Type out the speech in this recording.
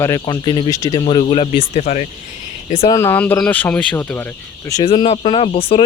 পারে, কন্টিনিউ বৃষ্টিতে মুরগিগুলো ভিজতে পারে, এছাড়াও নানান ধরনের সমস্যা হতে পারে। তো সেজন্য আপনারা বছরে